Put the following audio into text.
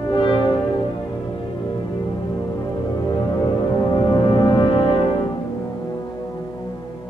(no speech)